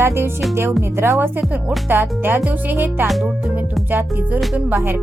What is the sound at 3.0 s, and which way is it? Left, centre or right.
Speech, centre.